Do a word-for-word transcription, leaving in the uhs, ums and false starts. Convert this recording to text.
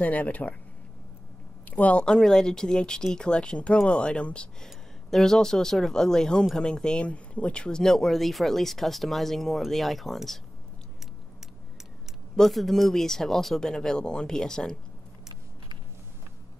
N avatar. While unrelated to the H D Collection promo items, there is also a sort of ugly homecoming theme, which was noteworthy for at least customizing more of the icons. Both of the movies have also been available on P S N.